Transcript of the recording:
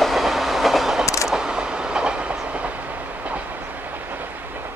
(no speech)